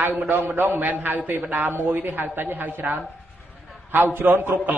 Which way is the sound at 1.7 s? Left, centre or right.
Right.